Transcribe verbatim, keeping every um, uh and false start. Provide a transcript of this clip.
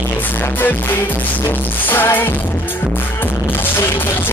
Everything is the same.